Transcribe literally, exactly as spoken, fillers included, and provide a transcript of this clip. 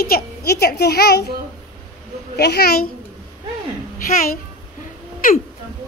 Kicap, kicap, say hi. Say hi. Hi. Mm.